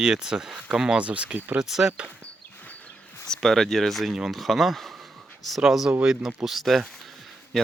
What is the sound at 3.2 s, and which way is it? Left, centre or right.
Speech, centre.